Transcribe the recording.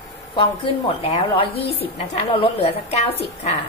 ฟองขึ้นหมดแล้ว120นะคะ เราลดเหลือสัก90ค่ะ